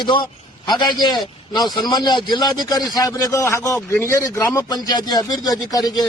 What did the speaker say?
ಇದು. ಹಾಗಾಗಿ ನಾವು ಸನ್ಮಾನ್ಯ ಜಿಲ್ಲಾಧಿಕಾರಿ ಸಾಹೇಬರಿಗೂ ಹಾಗೂ ಗಿಣಿಗೇರಿ ಗ್ರಾಮ ಪಂಚಾಯತಿ ಅಭಿವೃದ್ಧಿ ಅಧಿಕಾರಿಗೆ.